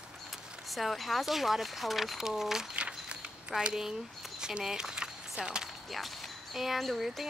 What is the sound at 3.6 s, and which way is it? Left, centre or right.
Speech, centre.